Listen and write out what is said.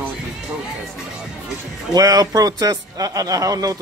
Well, protest, I don't know what